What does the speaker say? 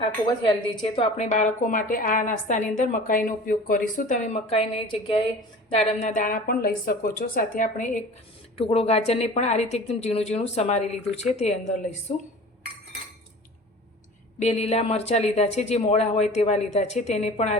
આ ખૂબ જ હેલ્ધી છે. તો આપણે બાળકો માટે આ નાસ્તાની અંદર મકાઈનો ઉપયોગ કરીશું. તમે મકાઈની જગ્યાએ દાડમના દાણા પણ લઈ શકો છો. સાથે આપણે એક ટુકડો ગાજરને પણ આ રીતે એકદમ ઝીણું ઝીણું સમારી લીધું છે, તે અંદર લઈશું. બે લીલા મરચાં લીધા છે, જે મોળા હોય તેવા લીધા છે, તેને પણ આ